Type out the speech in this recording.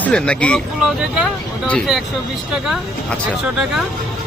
ছিলেন নাকি? মোরগ পোলাও যেটা, ওটা হচ্ছে 120 টাকা, 100 টাকা।